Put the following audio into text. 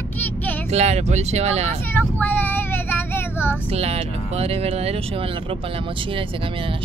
Quiques. Claro, pues él lleva la... Como los jugadores verdaderos. Claro, los jugadores verdaderos llevan la ropa en la mochila y se cambian allá.